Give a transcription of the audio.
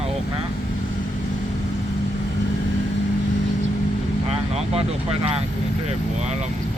6นะ ทางหนองปลาดุกไปทางกรุงเทพหัวลำโพ